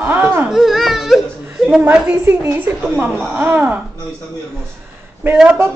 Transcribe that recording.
Nomás dice y dice tu mamá. Una vista muy hermosa. ¿Verdad, papá?